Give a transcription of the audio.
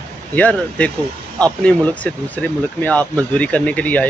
यार देखो, अपने मुल्क से दूसरे मुल्क में आप मजदूरी करने के लिए आए।